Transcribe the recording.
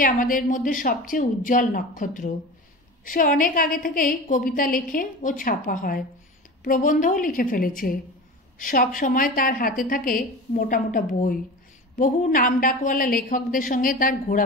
আমাদের মধ্যে সবচেয়ে উজ্জ্বল নক্ষত্র। সে অনেক আগে থেকেই কবিতা লেখে ও ছাপা হয়, প্রবন্ধও লিখে ফেলেছে। সব সময় তার হাতে থাকে মোটা মোটা বই। বহু নাম ডাকওয়ালা লেখকদের সঙ্গে তার ঘোরা।